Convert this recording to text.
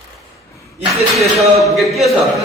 2세트에서 무게 뛰어서.